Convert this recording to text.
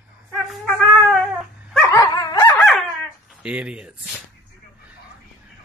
Idiots.